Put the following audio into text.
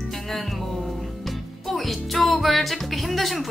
얘는 뭐 꼭 이쪽을 찝기 힘드신